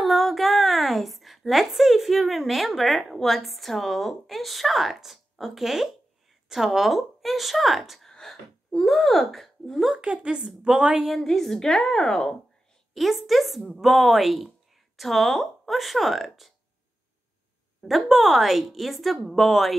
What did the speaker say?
Hello guys! Let's see if you remember what's tall and short, okay? Tall and short. Look at this boy and this girl. Is this boy tall or short? The boy, is the boy.